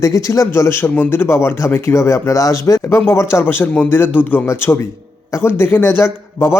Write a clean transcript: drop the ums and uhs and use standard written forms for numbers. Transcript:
দেখেছিলাম জলেশ্বর মন্দিরে বাবার ধামে কিভাবে আপনারা আসবেন এবং বাবার চারপাশের মন্দিরের দুধগঙ্গার ছবি। এখন দেখে নেওয়া যাক বাবার।